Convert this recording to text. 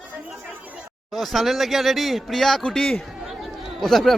তো স্নানের লাগিয়া রেডি প্রিয়া কুটি কোথায়?